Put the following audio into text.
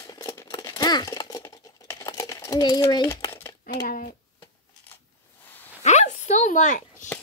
Ah. Okay, you ready? I got it. I have so much.